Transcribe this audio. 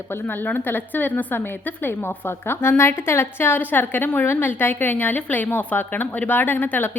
അതുപോലെ നല്ലോണം തിളച്ച് വരുന്ന സമയത്ത് ഫ്ലെയിം ഓഫ് ആക്കാം. നന്നായിട്ട് തിളച്ച ആ ഒരു ശർക്കര മുഴുവൻ മെൽറ്റായി കഴിഞ്ഞാൽ ഫ്ലെയിം ഓഫ് ആക്കണം. ഒരുപാട് അങ്ങനെ തിളപ്പിച്ച്